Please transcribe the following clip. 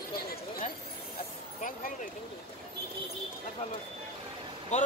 হ্যাঁ, ভালো।